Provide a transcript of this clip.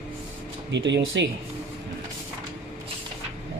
Dito yung C.